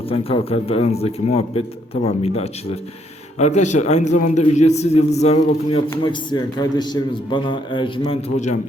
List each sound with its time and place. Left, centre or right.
0.1 s a man's voice: left